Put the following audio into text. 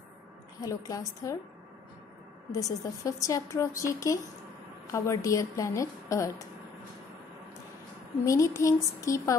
Hello class third. This is the fifth chapter of GK, Our Dear Planet Earth. Many things keep